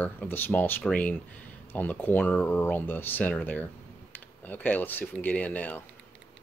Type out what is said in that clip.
Of the small screen on the corner or on the center there. Okay, let's see if we can get in now.